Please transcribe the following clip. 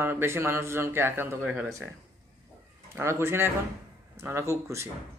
বেশি মানুষজনকে আক্রান্ত করে ফেলেছে। আমরা খুশি না এখন? আমরা খুব খুশি।